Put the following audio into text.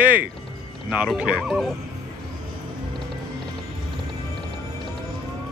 Not okay.